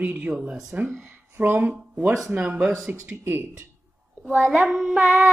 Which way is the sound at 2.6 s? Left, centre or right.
Centre.